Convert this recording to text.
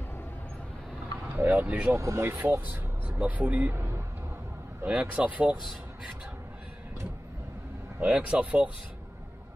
Regarde les gens comment ils forcent, c'est de la folie. Rien que ça force, putain. Rien que ça force.